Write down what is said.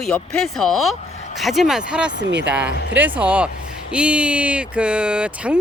옆에서 가지만 살았습니다. 그래서 이 그